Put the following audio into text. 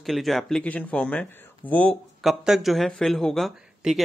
के लिए जो एप्लीकेशन फॉर्म है वो कब तक जो है फिल होगा, ठीक है।